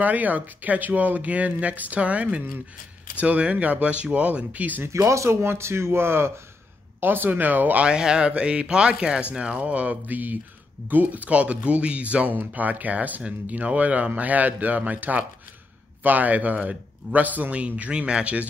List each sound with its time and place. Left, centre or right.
0.0 s a man's voice: right
4.8 s speech: right
7.8 s a man's voice: centre